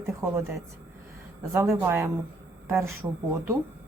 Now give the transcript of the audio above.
Холодець. Заливаємо першу воду.